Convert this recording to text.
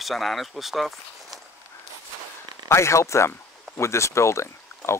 Honest with stuff. I helped them with this building.